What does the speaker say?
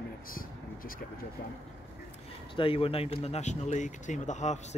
Minutes and just get the job done. Today you were named in the National League Team of the Half.